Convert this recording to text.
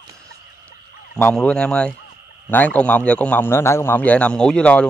Mòng luôn em ơi. Nãy con mòng giờ con mòng nữa, nãy con mòng về nằm ngủ dưới lo luôn.